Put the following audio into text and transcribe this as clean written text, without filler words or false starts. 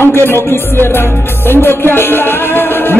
Aunque no quisiera, tengo que hablar.